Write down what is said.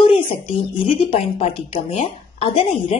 சூரிய சக்தியின் இறுதி பயன்பாட்டிற்கமைய அதனை.